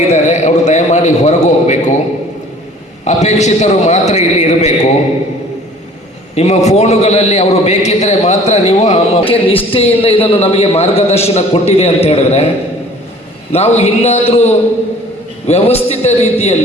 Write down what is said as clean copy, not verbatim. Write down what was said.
ಇದ್ದಾರೆ, ಅವರು ದಯಮಾಡಿ ಹೊರಗೆ ಹೋಗಬೇಕು. ಅಪೇಕ್ಷಿತರು ಮಾತ್ರ ಇಲ್ಲಿ ಇರಬೇಕು. ನಿಮ್ಮ ಫೋನುಗಳಲ್ಲಿ ಅವರು ಬೇಕಿದ್ದರೆ ಮಾತ್ರ ನೀವು ಆ ನಿಷ್ಠೆಯಿಂದ ಇದನ್ನು ನಮಗೆ ಮಾರ್ಗದರ್ಶನ ಕೊಟ್ಟಿದೆ ಅಂತ ಹೇಳಿದ್ರೆ, ನಾವು ಇನ್ನಾದರೂ ವ್ಯವಸ್ಥಿತ ರೀತಿಯಲ್ಲಿ.